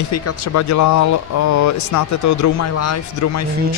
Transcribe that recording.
Fejka třeba dělal, znáte to Draw My Life, Draw My Future.